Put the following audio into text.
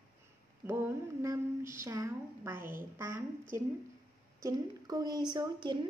4, 5, 6, 7, 8, 9. 9, cô ghi số 9.